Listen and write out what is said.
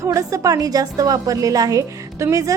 थोडंसं पाणी जास्त वापरलेलं आहे. तुम्ही जर